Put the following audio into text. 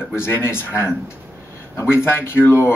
That was in his hand. And we thank you, Lord.